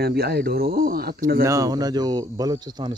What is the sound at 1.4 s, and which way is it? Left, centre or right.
Speech, centre.